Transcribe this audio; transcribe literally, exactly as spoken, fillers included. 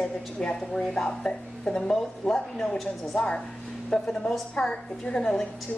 That you have to worry about, but for the most, let me know which ones those are. But for the most part, if you're gonna link to